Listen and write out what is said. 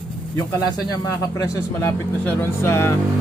Yung kalasa niya, mga kapreses, malapit na siya ron sa